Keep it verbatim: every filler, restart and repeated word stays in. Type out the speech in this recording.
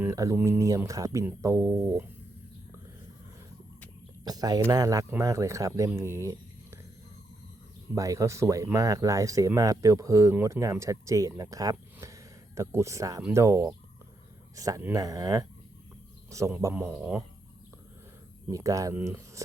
อลูมิเนียมขาปิ่นโต ไซส์น่ารักมากเลยครับเล่มนี้ ใบเขาสวยมากลายเสมาเปลวเพลิงงดงามชัดเจนนะครับ ตะกรุดสามดอก สันหนา ทรงบะหมอ มีการ